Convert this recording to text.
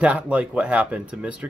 Not like what happened to Mr.